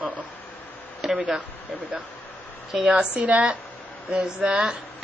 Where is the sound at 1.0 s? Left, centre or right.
Centre.